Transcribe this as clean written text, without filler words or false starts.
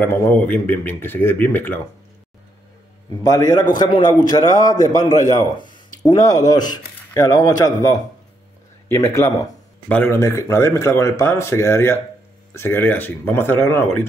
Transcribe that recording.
Removemos bien, bien, bien, que se quede bien mezclado. Vale, y ahora cogemos una cucharada de pan rallado. Una o dos. Mira, la vamos a echar dos. Y mezclamos. Vale, una vez mezclado con el pan, se quedaría así. Vamos a cerrar una bolita.